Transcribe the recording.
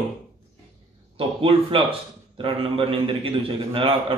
તો કુલ ફ્લક્સ 3 નંબરની અંદર કીધું છે કે નળા.